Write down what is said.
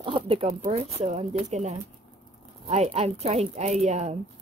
Of the camper. So I'm just gonna, I'm trying, I